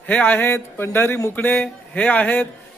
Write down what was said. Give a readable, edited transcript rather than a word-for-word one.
हे आहेत पंढरी मुकणे, हे आहेत.